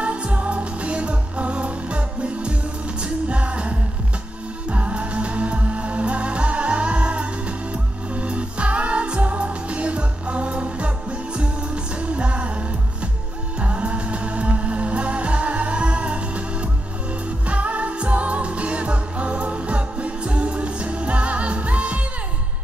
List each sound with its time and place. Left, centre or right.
0.0 s music: right
13.6 s music: right
17.5 s music: right